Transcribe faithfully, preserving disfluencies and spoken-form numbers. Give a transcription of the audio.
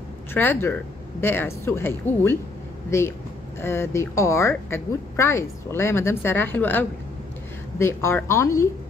Trader، بائع السوق، هيقول they uh, they are a good price. والله يا مدام سعرها حلو قوي. They are only.